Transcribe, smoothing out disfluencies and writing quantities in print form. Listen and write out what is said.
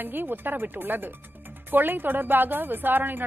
வழங்கி உத்தரவிட்டுள்ளது. கொள்ளை தொடர்பாக விசாரணை.